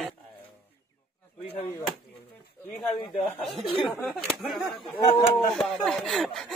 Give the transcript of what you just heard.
তুই খাবি, তুই খাবি তো। ও বাবা।